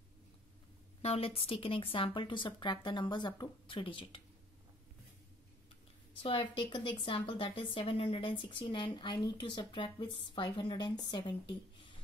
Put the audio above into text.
Now let's take an example to subtract the numbers up to 3 digit. So I have taken the example, that is 769. I need to subtract with 570.